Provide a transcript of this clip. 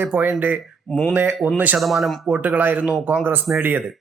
.31% വോട്ടുകളായിരുന്നു കോൺഗ്രസ് നേടിയത്.